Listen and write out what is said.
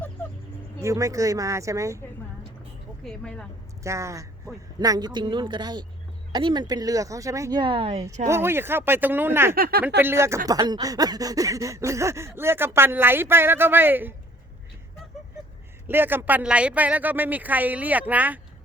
You ไม่เคยมาใช่ไหม เคยมา โอเคไหมล่ะ จ้า โอ้ย นั่งอยู่ตรงนู้นก็ได้ อันนี้มันเป็นเรือเขาใช่ไหม ใช่ใช่ โอ้ยอย่าเข้าไปตรงนู้นนะมันเป็นเรือกำปั่น เรือกำปั่นไหลไปแล้วก็ไม่ เรือกำปั่นไหลไปแล้วก็ไม่มีใครเรียกนะ